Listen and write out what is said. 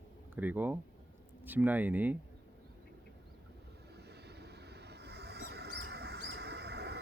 그리고 짚라인이.